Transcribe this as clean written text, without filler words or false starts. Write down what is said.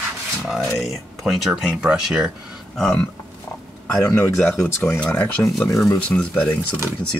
My pointer paintbrush here. I don't know exactly what's going on. Actually, let me remove some of this bedding so that we can see.